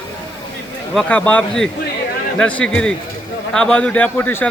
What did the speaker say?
વખા બાપજી, નરસિંહગીરી, આ બાજુ deputy sir.